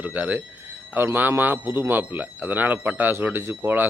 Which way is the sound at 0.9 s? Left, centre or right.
Right.